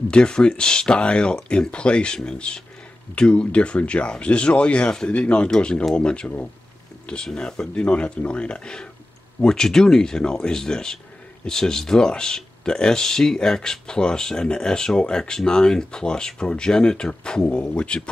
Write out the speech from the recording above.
Different style emplacements do different jobs. This is all you have to, you know, it goes into a whole bunch of little this and that, but you don't have to know any of that. What you do need to know is this. It says, thus, the SCX Plus and the SOX9 Plus progenitor pool, which